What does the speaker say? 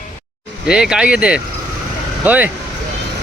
ए, काय घेते? होय.